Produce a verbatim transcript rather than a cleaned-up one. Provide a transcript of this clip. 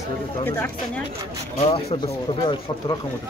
كده أحسن يعني؟ آه أحسن، بس الطبيعي يتحط رقم.